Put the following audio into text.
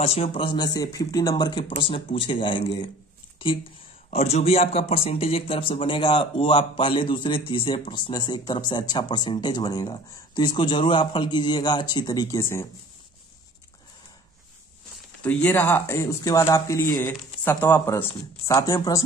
पांचवें प्रश्न से 50 नंबर के प्रश्न पूछे जाएंगे, ठीक। और जो भी आपका परसेंटेज एक तरफ से बनेगा वो आप पहले दूसरे तीसरे प्रश्न से एक तरफ से अच्छा परसेंटेज बनेगा। तो इसको जरूर आप हल कीजिएगा अच्छी तरीके से। तो ये रहा। उसके बाद आपके लिए सातवां प्रश्न। सातवें प्रश्न।